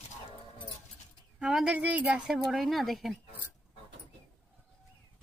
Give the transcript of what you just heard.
আমাদের যে এই গাছের বড়ই না, দেখেন।